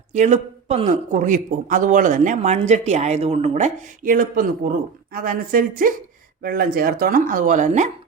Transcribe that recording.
എളുപ്പം കുറുകിപ്പോവും. അതുപോലെ തന്നെ മൺചട്ടി ആയതുകൊണ്ടും കൂടെ എളുപ്പം കുറുകും. അതനുസരിച്ച് വെള്ളം ചേർത്തോണം. അതുപോലെ തന്നെ.